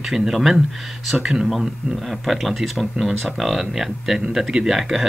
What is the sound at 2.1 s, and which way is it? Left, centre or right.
Speech, centre.